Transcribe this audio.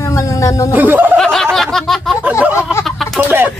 Naman ang nanonood. Uli.